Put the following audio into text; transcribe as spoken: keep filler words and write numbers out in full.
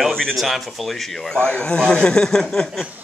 That would be the time for fellatio, I think. Fire, fire.